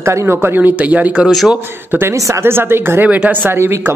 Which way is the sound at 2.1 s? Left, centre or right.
Right.